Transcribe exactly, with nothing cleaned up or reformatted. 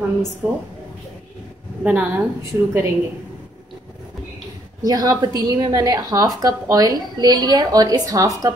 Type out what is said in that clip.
हम इसको बनाना शुरू करेंगे। यहाँ पतीली में मैंने half cup oil ले लिया है और इस हाफ कप।